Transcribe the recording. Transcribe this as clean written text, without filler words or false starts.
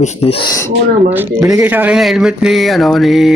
Business. Oo naman. Binigay sa akin ng helmet ni ano ni.